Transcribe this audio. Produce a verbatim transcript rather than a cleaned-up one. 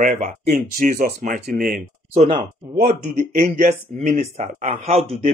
In Jesus' mighty name. So now, what do the angels minister and how do they